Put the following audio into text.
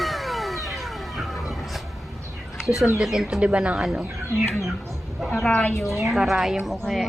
Susundutin to, di ba, ng ano? Karayom. Karayom o kaya.